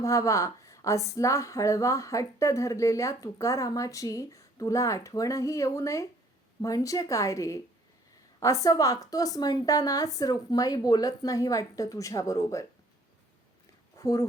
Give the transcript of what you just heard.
व्हावा असला हळवा हट्ट धरलेल्या तुकारामाची तुला आठवणही येऊ नये म्हणजे काय रे? असं वागतोस म्हणतानाच रुक्माई बोलत नाही वाटतं तुझ्याबरोबर.